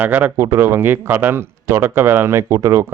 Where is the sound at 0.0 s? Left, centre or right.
Right.